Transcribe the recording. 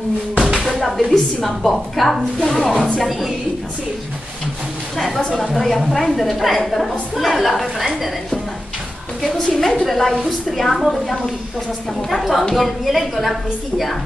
Quella bellissima bocca, mi spiace che non sia qui, sì. Cioè, quasi l'andrei a prendere per mostrarla. La puoi prendere, insomma. Perché così mentre la illustriamo vediamo di cosa stiamo parlando. Vi leggo la poesia.